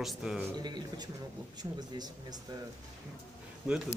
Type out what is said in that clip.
Просто... Или почему на углу? Почему вы здесь вместо... Ну, это